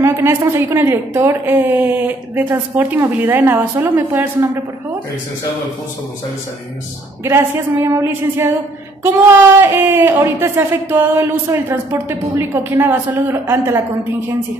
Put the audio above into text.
Primero que nada, estamos aquí con el director de Transporte y Movilidad en Abasolo. ¿Me puede dar su nombre, por favor? El licenciado Alfonso González Salinas. Gracias, muy amable licenciado. ¿Cómo ahorita se ha efectuado el uso del transporte público aquí en Abasolo ante la contingencia?